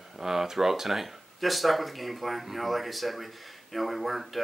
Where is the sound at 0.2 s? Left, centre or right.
Centre.